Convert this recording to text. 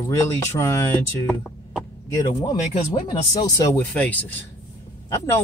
Really trying to get a woman, because women are so-so with faces. I've known